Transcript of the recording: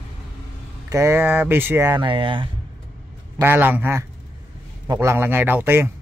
Cái PCR này 3 lần ha. Một lần là ngày đầu tiên.